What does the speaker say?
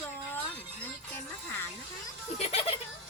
มอันนี้แกงมะขามนะคะ